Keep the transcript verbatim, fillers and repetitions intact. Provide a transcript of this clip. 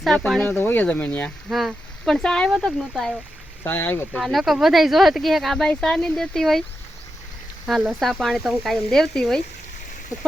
સા પાણી તો હોય જ અમે ત્યાં. હા, પણ સા આવ્યો તો કે નહોતો આવ્યો? સાય આવ્યો તો. આ નકો બધાય જોહે તો કહે કે આ બાઈ સા નહીં દેતી હોય. હાલો, સા પાણી તો હું કાયમ દેવતી હોય.